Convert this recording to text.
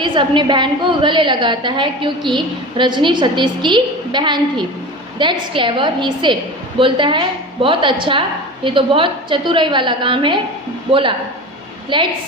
अपनी बहन को गले लगाता है क्योंकि रजनी सतीश की बहन थी। That's clever, he said. बोलता है बहुत अच्छा, ये तो बहुत चतुराई वाला काम है। बोला। लेट्स